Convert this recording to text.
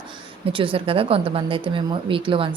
మీరు చూసారు కదా, కొంతమంది అయితే మేము వీక్లో వన్స్.